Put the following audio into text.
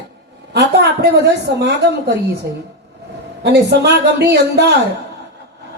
આ તો આપણે બધો સમાગમ કરીએ છીએ અને સમાગમની અંદર.